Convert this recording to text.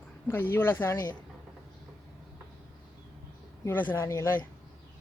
มันก็อยู่ลักษณะนี้ อยู่ลักษณะนี้เลย